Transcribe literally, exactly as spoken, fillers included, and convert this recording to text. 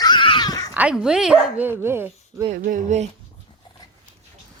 아이, 왜, 왜, 왜, 왜, 왜, 왜?